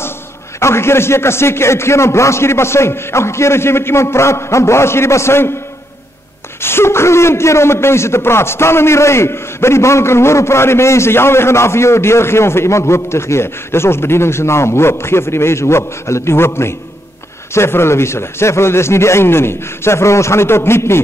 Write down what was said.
Elke keer as jy 'n kassetjie uitgee, dan blaas jy die bassein. Elke keer as jy met iemand praat, dan blaas jy die bassein. Soek geleenthede om met mense te praat. Staan in die ry by die bank en hoor hoe praat die mense. Ja, we gaan daar vir jou deurgee om vir iemand hoop te gee. Dis ons bediening se naam, hoop. Gee vir die mense hoop. Hulle het nie hoop nie. Sê vir hulle wie is hulle. Sê vir hulle dis nie die einde nie. Sê vir hulle ons gaan nie tot niet nie.